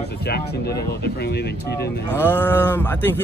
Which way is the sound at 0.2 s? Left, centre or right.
Left.